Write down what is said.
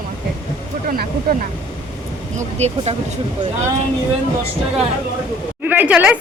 তোমাকে খুটো না, খুটো না, মুখ দিয়ে খোটাখুটি শুরু করে দিয়েছে। ভাই চলে।